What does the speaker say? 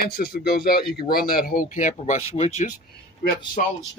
System goes out, you can run that whole camper by switches. We have the solid state.